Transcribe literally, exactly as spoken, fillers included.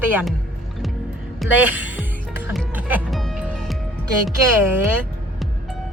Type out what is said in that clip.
ปลี่ยน เลขถังแก๊ส เก๋ๆ